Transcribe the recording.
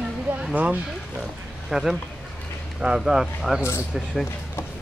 Mum? Adam? I haven't got any tissue.